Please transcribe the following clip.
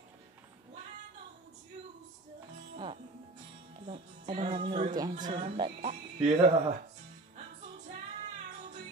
I don't have any dancers, but that. Yeah.